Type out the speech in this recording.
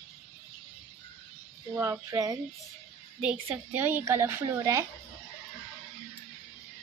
वाह फ्रेंड्स, देख सकते हो ये कलरफुल हो रहा है।